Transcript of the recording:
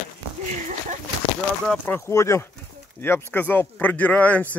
Да-да, проходим. Я бы сказал, продираемся.